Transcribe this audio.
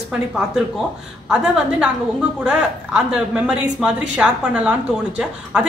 பண்ணி பார்த்துருக்கோம். அதை வந்து நாங்கள் உங்கள் கூட அந்த மெமரிஸ் மாதிரி ஷேர் பண்ணலாம்னு தோணுச்சு. அதே.